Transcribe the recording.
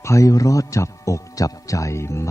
ไพเราะจับอกจับใจ